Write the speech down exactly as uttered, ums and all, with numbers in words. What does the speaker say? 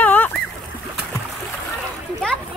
Oc.